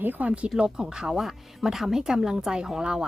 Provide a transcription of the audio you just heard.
ให้ความคิดลบของเขาอะมาทำให้กำลังใจของเราอะ